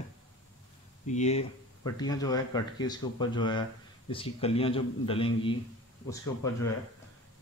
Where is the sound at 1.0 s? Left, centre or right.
Centre.